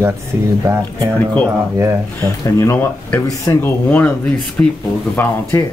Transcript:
Got to see the back panel. Pretty cool, huh? Yeah. So. And you know what? Every single one of these people is a volunteer.